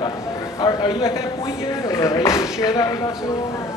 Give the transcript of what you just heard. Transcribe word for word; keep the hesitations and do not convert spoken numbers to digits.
Are, are you at that point yet, or are you able to share that with us at all?